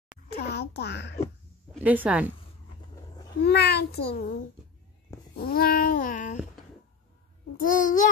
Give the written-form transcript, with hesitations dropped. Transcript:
Dada. This one. Martin. Nana.